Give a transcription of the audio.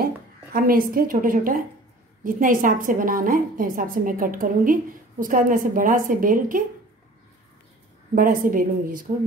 अब मैं इसके छोटे छोटे जितना हिसाब से बनाना है उतने हिसाब से मैं कट करूँगी। उसके बाद मैं इसे बड़ा से बेल के बड़ा से बेलूँगी इसको।